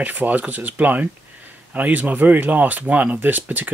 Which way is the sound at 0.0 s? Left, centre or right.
Right.